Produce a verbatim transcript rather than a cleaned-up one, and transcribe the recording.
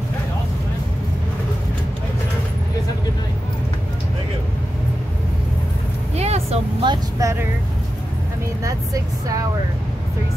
Okay, awesome, man. Thanks, man. You guys have a good night. Thank you. Yeah, so much better. I mean, that Sig Sauer three.